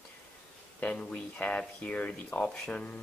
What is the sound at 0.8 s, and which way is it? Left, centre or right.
Speech, centre.